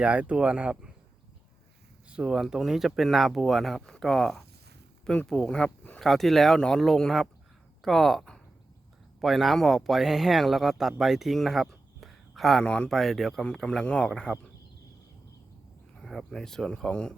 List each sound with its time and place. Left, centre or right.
0.0 s speech: centre
2.0 s speech: centre
12.6 s speech: centre
12.9 s speech: centre
16.0 s speech: centre